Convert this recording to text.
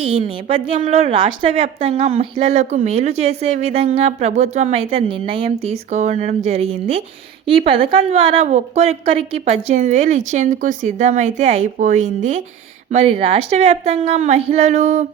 ఈ నేపథ్యంలో రాష్ట్ర వ్యాప్తంగా మహిళలకు మేలు చేసే విధంగా ప్రభుత్వం అయితే నిర్ణయం తీసుకోవడం జరిగింది. ఈ పథకం ద్వారా ఒక్కొక్కరికి 18,000 ఇచ్చేందుకు సిద్ధమైతే అయిపోయింది. మరి రాష్ట్ర వ్యాప్తంగా మహిళలు.